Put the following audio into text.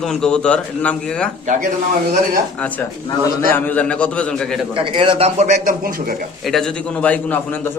কোন কবুতর, এটার নাম কি কাকা? কাকা, এটার নাম আমি জানি না। আচ্ছা, না জানা নেই, আমিও জানি না। কত বেতন কাকা এটা? কাকা, এটার দাম পড়বে একদম 1500 টাকা। এটা যদি কোনো ভাই কোনো আপনার দর্শক।